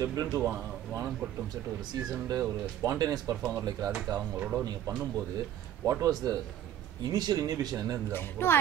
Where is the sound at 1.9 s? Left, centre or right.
Right.